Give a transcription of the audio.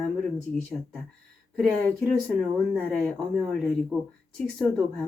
마음을 움직이셨다. 그리하여 키루스는 온 나라에 어명을 내리고 칙소도.